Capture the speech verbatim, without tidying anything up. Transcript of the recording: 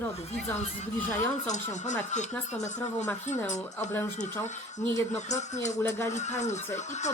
Widząc zbliżającą się ponad piętnastometrową machinę oblężniczą, niejednokrotnie ulegali panice i